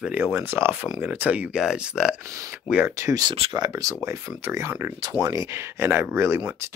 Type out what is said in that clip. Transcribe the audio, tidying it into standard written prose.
Video ends off, I'm going to tell you guys that we are 2 subscribers away from 320, and I really want to